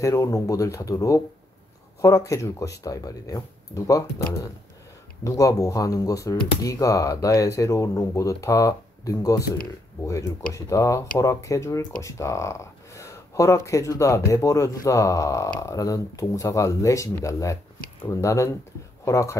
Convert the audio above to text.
새로운 롱보드를 타도록 허락해 줄 것이다 이 말이네요. 누가? 나는. 누가 뭐 하는 것을, 네가 나의 새로운 롱보드 타는 것을 뭐 해줄 것이다? 허락해 줄 것이다. 허락해 주다, 내버려 두다 라는 동사가 let입니다. let. 그러면 나는 허락할